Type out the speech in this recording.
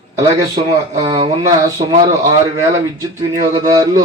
అలాగే ఉన్న సుమారు 6,000 విద్యుత్ వినియోగదారులు.